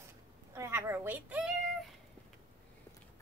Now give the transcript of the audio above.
I'm gonna have her wait there.